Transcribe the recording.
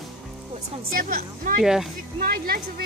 Well, it's gone Yeah, but my legs are really.